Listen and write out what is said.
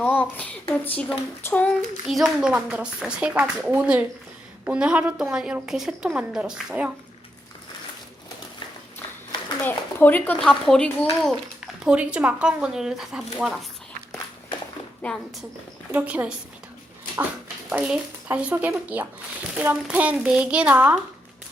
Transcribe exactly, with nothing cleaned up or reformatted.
그래서 지금 총 이 정도 만들었어요. 세 가지. 오늘 오늘 하루 동안 이렇게 세 통 만들었어요. 네, 버릴 건 다 버리고 버리기 좀 아까운 건 이렇게 다, 다 모아놨어요. 네, 아무튼 이렇게나 있습니다. 아, 빨리 다시 소개해볼게요. 이런 펜 네 개나.